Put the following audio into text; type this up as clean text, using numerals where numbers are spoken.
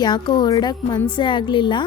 ಯಾಕೋ ಹೊರಡಕ್ಕೆ ಮನಸ್ಸೇ ಆಗಲಿಲ್ಲ.